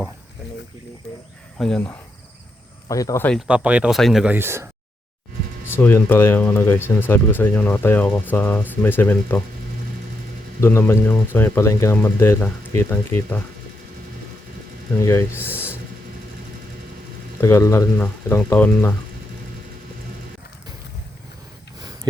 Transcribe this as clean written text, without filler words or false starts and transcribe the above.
Ayan. Papakita ko sa inyo, guys. So yan pala yung ano guys, sinasabi ko sa inyo, nakatayo ako sa may semento. Doon naman yung sa may palengke ng Mandela, kitang kita. Yan guys. Tagal na rin na, ilang taon na.